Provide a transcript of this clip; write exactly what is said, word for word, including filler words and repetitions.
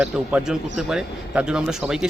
একটা উপার্জন করতে পারে, তার জন্য আমরা সবাইকে।